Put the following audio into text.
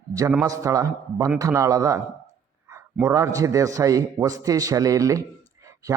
ಜನ್ಮಸ್ಥಳ ಬಂಥನಾಳದ ಮೊರಾರ್ಜಿ ದೇಸಾಯಿ ವಸತಿ ಶಾಲೆಯಲ್ಲಿ.